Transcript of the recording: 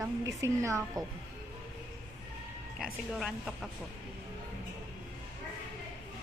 Gising na ako. Kaya siguro antok ako.